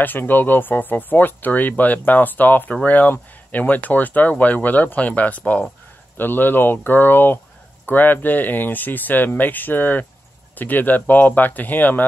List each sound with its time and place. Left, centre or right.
0.0 s speech: left